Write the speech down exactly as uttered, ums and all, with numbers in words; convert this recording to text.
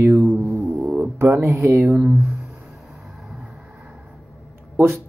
Børnehaven. Ost.